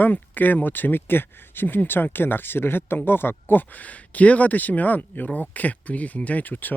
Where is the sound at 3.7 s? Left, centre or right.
Left.